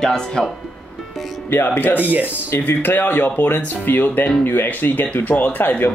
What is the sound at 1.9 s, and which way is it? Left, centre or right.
Speech, right.